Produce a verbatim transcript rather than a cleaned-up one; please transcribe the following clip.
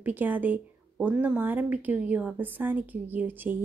പ്പിക്കാതെ ഒന്നും ആരംഭിക്കുകയോ അവസാനിക്കുകയോ ചെയ്യില്ല.